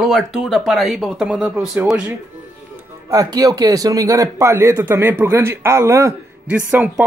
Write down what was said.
Alô, Arthur da Paraíba, vou estar mandando pra você hoje. Aqui é o que? Se eu não me engano é palheta também pro grande Alan de São Paulo.